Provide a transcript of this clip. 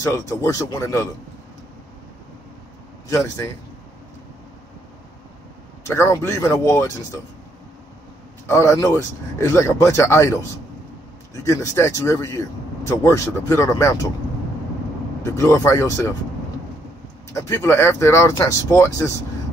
Other, to worship one another. You understand? Like, I don't believe in awards and stuff. All I know is it's like a bunch of idols. You're getting a statue every year to worship, to put on a mantle, to glorify yourself. And people are after it all the time. Sports is